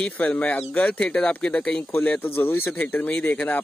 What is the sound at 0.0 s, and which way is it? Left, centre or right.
Speech, centre.